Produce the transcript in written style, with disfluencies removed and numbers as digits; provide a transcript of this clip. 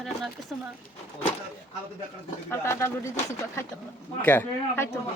না কিছু না। কালকে আডা লুড়ি দিছি, খাইতাম না। কে? খাইতাম না।